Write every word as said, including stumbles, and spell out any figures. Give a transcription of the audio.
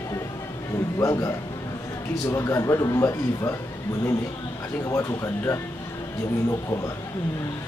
Kubanga kkiriza obaganda, obulwadde obuluma Eva bunene, ate nga bwatuuka dda gye bulina okukoma.